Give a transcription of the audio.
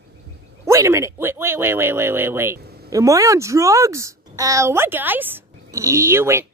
Wait a minute. Wait, wait, wait, wait, wait, wait, wait. Am I on drugs? What, guys? You went